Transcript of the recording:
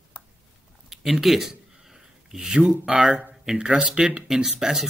In case you are interested in specific